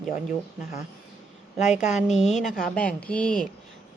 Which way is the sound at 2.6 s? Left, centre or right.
Centre.